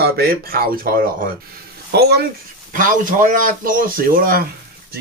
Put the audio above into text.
再俾泡菜落去。好，咁泡菜啦，多少啦？